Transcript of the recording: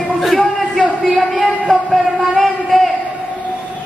Persecuciones y hostigamiento permanente.